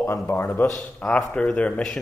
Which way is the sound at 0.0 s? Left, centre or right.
Left.